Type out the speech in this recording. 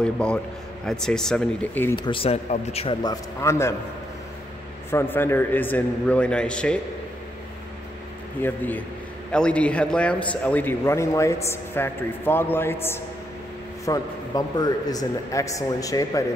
About, I'd say 70 to 80% of the tread left on them. Front fender is in really nice shape. You have the LED headlamps, LED running lights, factory fog lights. Front bumper is in excellent shape. I did